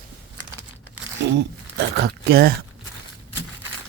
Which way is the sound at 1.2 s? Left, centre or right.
Right.